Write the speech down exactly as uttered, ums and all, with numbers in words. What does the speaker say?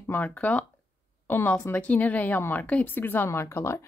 Marka. Onun altındaki yine Reyyan marka. Hepsi güzel markalar.